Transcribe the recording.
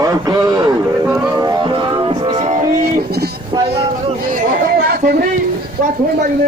Oke. Waduh.